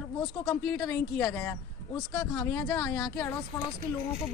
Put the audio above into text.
वो उसको कंप्लीट नहीं किया गया। उसका खामियाजा यहाँ के अड़ोस पड़ोस के लोगों को।